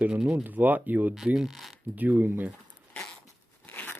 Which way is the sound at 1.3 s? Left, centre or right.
Centre.